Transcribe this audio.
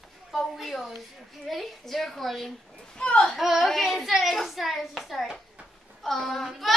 For reals. Okay, ready? Is it recording? Oh, okay, start. Just start. Just start.